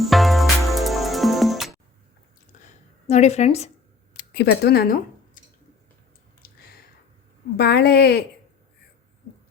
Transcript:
ನೋಡಿ ಫ್ರೆಂಡ್ಸ್, ಇವತ್ತು ನಾನು ಬಾಳೆ.